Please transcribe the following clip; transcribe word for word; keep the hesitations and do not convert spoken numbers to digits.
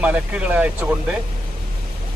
മലക്കുകളെ അയച്ചുകൊണ്ട്.